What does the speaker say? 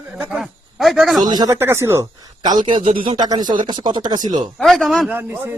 40,000 টাকা ছিল। কালকে যে দুজন টাকা নিছে ওদের কাছে কত টাকা ছিল? এই দামান।